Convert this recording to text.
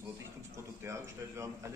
Verdichtungsprodukte hergestellt werden. Alle.